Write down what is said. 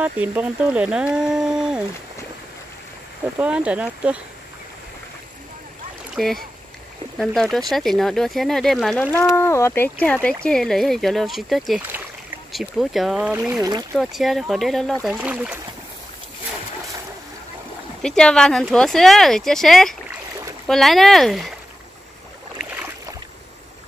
Tìm bông tu rồi nữa tôi có để nó tua chị lần đầu tôi sẽ thì nó đua thế này để mà lo lo ở bé cha bé chê lấy cho lo chỉ tôi chị bố cho mấy người nó tua thế khỏi đây lo lo tại sao đi tí cho vào thành thua xưa chia sẻ qua lại nữa.